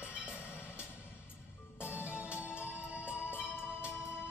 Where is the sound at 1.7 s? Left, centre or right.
Left.